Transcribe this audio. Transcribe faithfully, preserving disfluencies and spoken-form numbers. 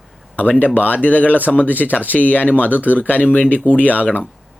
അവന്റെ ബാധ്യതകളെ സംബന്ധിച്ച് ചർച്ച ചെയ്യാനും അത് തീർക്കാനും വേണ്ടി കൂടിയാകണം.